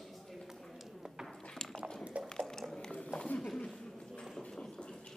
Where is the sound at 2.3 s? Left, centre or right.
Centre.